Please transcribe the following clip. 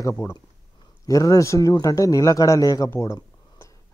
లేకపోవడం. ఇర్రెసల్యూట్ అంటే నిలకడ లేకపోవడం.